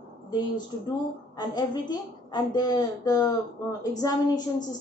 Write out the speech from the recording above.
they used to do and everything, and the examination system.